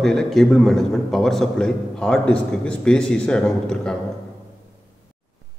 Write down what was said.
Cable management, power supply, heart disc ஸ்பேசியஸாக இடம் கொடுத்துருக்காங்க.